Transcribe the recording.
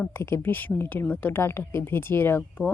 থেকে 20 মিনিটের মতো ডালটাকে ভিজিয়ে রাখবো।